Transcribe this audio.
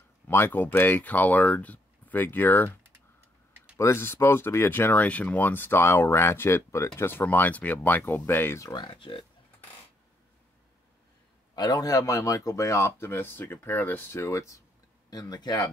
Michael Bay colored figure. But this is supposed to be a Generation 1 style Ratchet, but it just reminds me of Michael Bay's Ratchet. I don't have my Michael Bay Optimus to compare this to. It's in the cabinet.